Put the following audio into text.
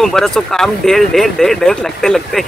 बरसो काम ढेर ढेर ढेर ढेर लगते लगते।